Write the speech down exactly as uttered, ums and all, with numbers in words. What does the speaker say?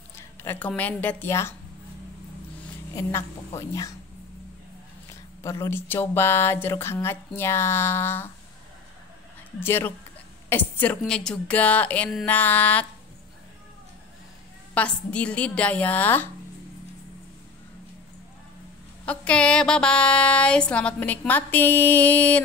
Recommended ya. Enak pokoknya. Perlu dicoba jeruk hangatnya. Jeruk, es jeruknya juga enak. Pas di lidah ya. Oke, bye-bye. Selamat menikmati.